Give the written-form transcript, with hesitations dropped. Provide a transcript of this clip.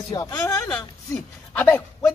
Uh-huh, now. See, abeg,